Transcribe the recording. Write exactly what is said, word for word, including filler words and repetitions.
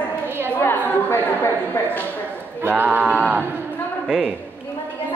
Iya. Jupe, jupe, jupe. Lah, eh.